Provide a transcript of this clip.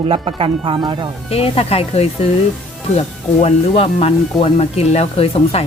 รับประกันความอร่อย เอ๊ะถ้าใครเคยซื้อเผือกกวนหรือว่ามันกวนมากินแล้วเคยสงสัย